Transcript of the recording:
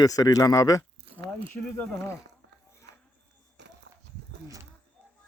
Göster İlhan abi. Ha işili de daha.